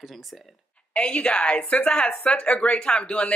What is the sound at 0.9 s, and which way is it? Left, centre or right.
Speech, left.